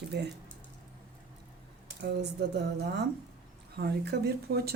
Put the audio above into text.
Gibi ağızda dağılan harika bir poğaça.